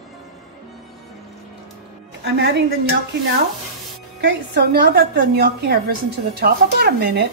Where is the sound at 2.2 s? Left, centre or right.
Right.